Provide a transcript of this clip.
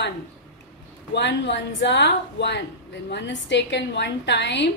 1. 1 ones are 1. When 1 is taken one time,